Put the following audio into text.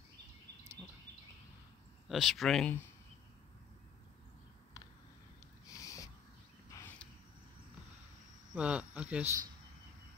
A spring. But I guess.